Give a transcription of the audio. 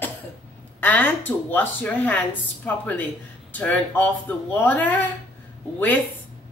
And to wash your hands properly. Turn off the water with